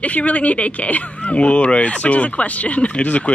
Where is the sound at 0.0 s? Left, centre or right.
Left.